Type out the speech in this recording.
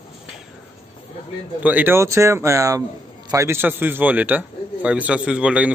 তো এটা হচ্ছে 5 স্টার সুইচ বল। এটা 5 স্টার সুইচ বলটা কিন্তু।